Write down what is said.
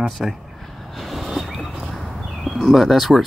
I say? But that's where it's